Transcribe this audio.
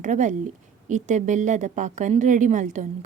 ಬಲ್ಲಿ. ಇತ್ತೆ ಬೆಲ್ಲದ ಪಾಕನ್ ರೆಡಿ ಮಲ್ತೊನ್ಗ.